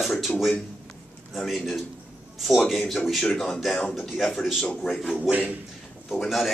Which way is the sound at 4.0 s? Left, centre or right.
Centre.